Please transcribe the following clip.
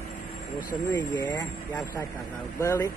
Русины є, я все казав, были.